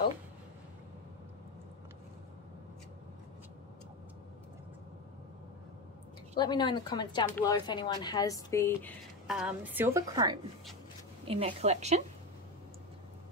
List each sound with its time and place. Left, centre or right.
6.3 s a woman's voice: centre; by 12.0 s right